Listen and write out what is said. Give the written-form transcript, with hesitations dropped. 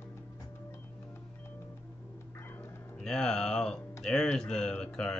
Now, there's the card.